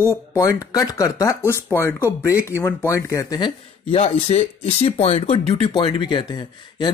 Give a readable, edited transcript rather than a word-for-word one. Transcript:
Point cut करता है उस पॉइंट को break even point कहते हैं, या इसे इसी पॉइंट को ड्यूटी पॉइंट भी कहते हैं।